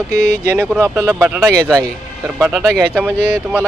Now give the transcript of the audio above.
की जेणेकरून आपल्याला बटाटा घ्यायचा आहे, तर बटाटा घ्यायचा म्हणजे तुम्हाला.